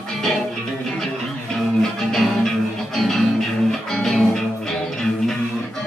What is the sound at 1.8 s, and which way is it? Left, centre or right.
Music, centre.